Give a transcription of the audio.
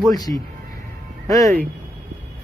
বলছি, এই।